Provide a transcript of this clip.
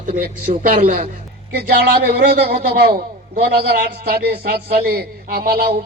तुम्ही स्वीकारलं की ज्यावेळा आम्ही विरोधक होतो भाऊ, 2008 साली, 7 साली आम्हाला.